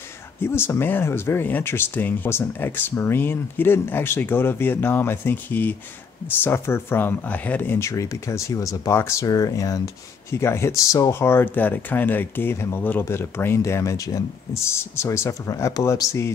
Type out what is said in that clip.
He was a man who was very interesting. He was an ex-Marine. He didn't actually go to Vietnam. I think he suffered from a head injury because he was a boxer and he got hit so hard that it kind of gave him a little bit of brain damage, and so he suffered from epilepsy.